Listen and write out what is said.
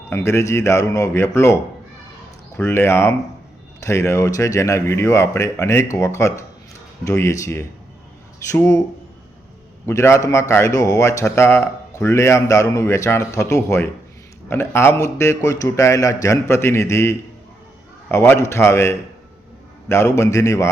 અંગ્રેજી દારૂનો વેપલો ખુલ્લેઆમ થઈ રહ્યો છે, જેના વીડિયો આપણે અનેક વખત જોઈએ છીએ. શું ગુજરાતમાં કાયદો હોવા છતાં ખુલ્લેઆમ દારૂનું વેચાણ થતું હોય અને આ મુદ્દે કોઈ ચૂંટાયેલા જનપ્રતિનિધિ અવાજ ઉઠાવે, દારૂબંધીની વાત